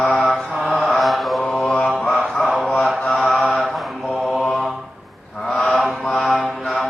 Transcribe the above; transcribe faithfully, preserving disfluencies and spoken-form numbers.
คาโต ภะคะวะตาธัมโม ธัมมังนะ